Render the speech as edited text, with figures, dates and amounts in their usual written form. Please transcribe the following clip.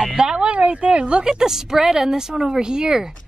That one right there, look at the spread on this one over here.